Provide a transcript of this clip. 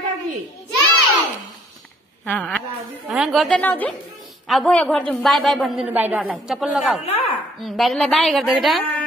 गर्दैन अझै। अब भयो, घर जाउँ। बाई बाई भनिदिनु बाहिरलाई। चप्पल लगाऊ। बाहिरलाई बाई गर्दै बेटा।